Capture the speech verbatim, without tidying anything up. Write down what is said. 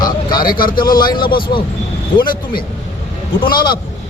कार्यकर्त्याला लाईनला बसवा. कोण आहेत तुम्ही? कुठून आलात?